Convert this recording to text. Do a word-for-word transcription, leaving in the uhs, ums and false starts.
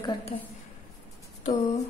करता है। तो।